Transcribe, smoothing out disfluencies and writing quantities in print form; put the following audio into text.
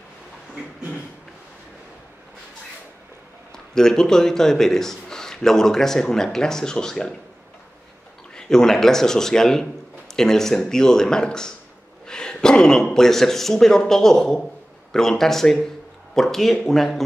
Desde el punto de vista de Pérez, la burocracia es una clase social. Es una clase social en el sentido de Marx. Uno puede ser súper ortodoxo, preguntarse por qué una